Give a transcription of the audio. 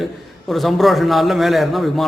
ஒரு சம்பிரோஷ நாளில் மேலே ஏறினா விமானம்.